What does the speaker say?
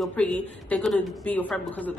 You're pretty, they're gonna be your friend because of